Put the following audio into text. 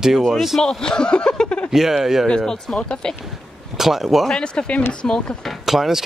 Deal was. Really small. Yeah. It's called small cafe. What? Kleines Café means small cafe. Kleines.